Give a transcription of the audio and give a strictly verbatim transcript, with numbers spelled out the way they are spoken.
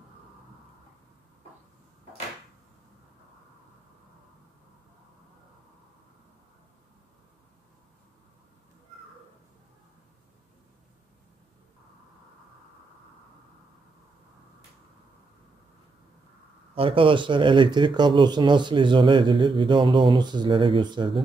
Arkadaşlar, elektrik kablosu nasıl izole edilir? Videomda onu sizlere gösterdim.